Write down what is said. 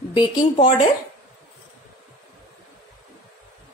Baking powder.